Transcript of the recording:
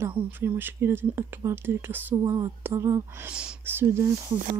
لهم في مشكلة أكبر. تلك الصور. واضطر السودان الحضور.